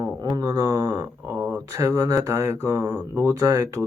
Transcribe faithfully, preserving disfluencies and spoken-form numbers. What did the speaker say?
오늘은 어 최근에 다 읽은 노자의 도.